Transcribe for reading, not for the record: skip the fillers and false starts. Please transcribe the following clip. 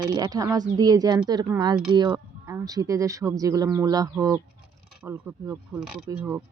ল্যাঠা মাছ দিয়ে জ্যান্ত এরকম মাছ দিয়ে এখন শীতে যে সবজিগুলো, মূলা হোক, ওলকপি হোক, ফুলকপি হোক।